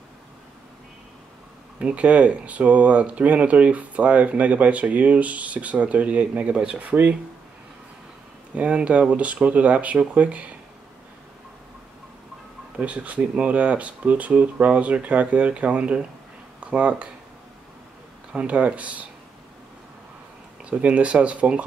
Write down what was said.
Okay, so 335 megabytes are used, 638 megabytes are free. And we'll just scroll through the apps real quick. Basic sleep mode apps, Bluetooth, browser, calculator, calendar, clock, contacts. So again, this has phone